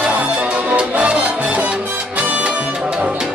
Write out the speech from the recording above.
(no speech)